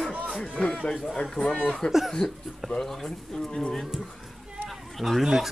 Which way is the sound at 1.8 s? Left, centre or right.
Left.